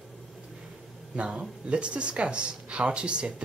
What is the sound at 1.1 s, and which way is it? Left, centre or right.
Speech, right.